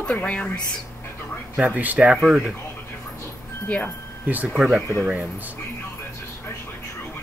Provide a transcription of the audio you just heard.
The Rams? Matthew Stafford. Yeah. He's the quarterback for the Rams.